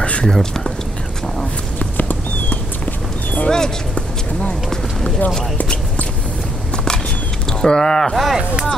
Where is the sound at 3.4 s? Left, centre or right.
Centre.